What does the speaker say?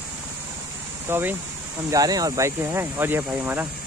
तो अभी हम जा रहे हैं और बाइक है और ये भाई हमारा।